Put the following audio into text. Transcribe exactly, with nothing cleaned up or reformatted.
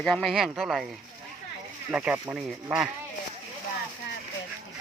ยังไม่แห้งเท่าไหร่ นะครับมื้อนี้มา บาทค่ะแปดสิบ